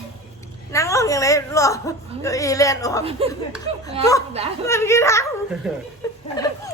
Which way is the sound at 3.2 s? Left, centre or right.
Centre.